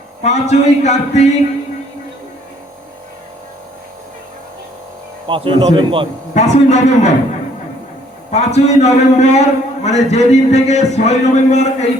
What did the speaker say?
5ই Kartik, 5ই November, 5ই November, 5ই November মানে যেদিন থেকে 6 নভেম্বর এই।